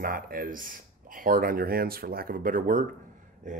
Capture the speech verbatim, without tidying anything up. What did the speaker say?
Not as hard on your hands, for lack of a better word.